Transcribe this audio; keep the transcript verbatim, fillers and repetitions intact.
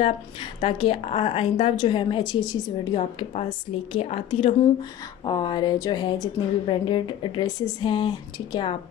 ताकि आइंदा जो है मैं अच्छी अच्छी सी वीडियो आपके पास लेके आती रहूँ। और जो है जितने भी ब्रांडेड ड्रेसेस हैं, ठीक है, आप।